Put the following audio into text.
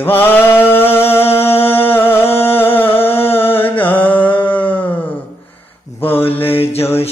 दीवाना बोले जो।